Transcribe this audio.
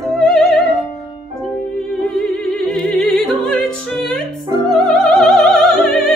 Di dolcezza.